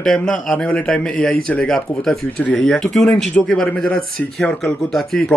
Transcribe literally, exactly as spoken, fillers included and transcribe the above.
Time ना आने वाले टाइम में ए आई चलेगा, आपको पता है फ्यूचर यही है। तो क्यों ना इन चीजों के बारे में जरा सीखे और कल को ताकि।